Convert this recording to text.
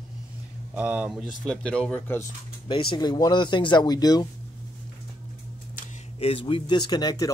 We just flipped it over because basically one of the things that we do is we've disconnected